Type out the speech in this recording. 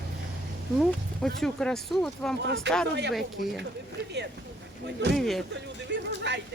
Ну, оцю красу, от вам проста рудбекія. Привіт. Привіт. Люди, вигружайте.